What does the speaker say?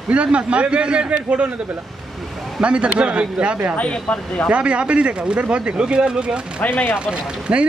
Without mask, mask wait wait wait, photo नहीं तो पहला। मैम इधर थोड़ा, यहाँ पे, यहाँ पे, यहाँ पे, यहाँ पे नहीं देखा, उधर बहुत देखा। लुक इधर, लुक यहाँ। भाई मैं यहाँ पर हूँ। नहीं।